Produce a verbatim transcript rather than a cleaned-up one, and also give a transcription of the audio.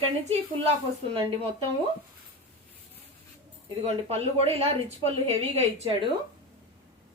ఇక్కడ నుంచి full of వస్తుందండి మొత్తము. ఇదిగోండి, పళ్ళు కూడా ఇలా రిచ్ పళ్ళు హెవీగా ఇచ్చాడు.